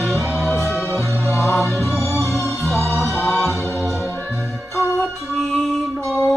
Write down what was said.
ます観音様の立ちの。